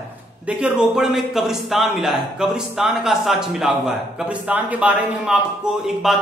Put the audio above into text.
देखिए, रोपड़ में कब्रिस्तान मिला है, कब्रिस्तान का साक्ष्य मिला हुआ है। कब्रिस्तान के बारे में हम आपको एक बात